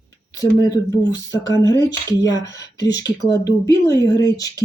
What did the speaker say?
Це в мене тут був стакан гречки, я трішки кладу білої гречки.